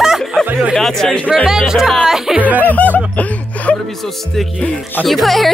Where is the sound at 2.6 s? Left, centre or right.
Left.